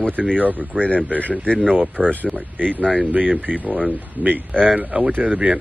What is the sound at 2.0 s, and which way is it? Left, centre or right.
Speech, right.